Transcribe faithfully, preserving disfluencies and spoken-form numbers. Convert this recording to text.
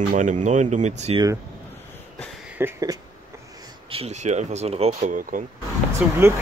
In meinem neuen Domizil chill ich hier einfach so einen Raucherbalkon. Zum Glück.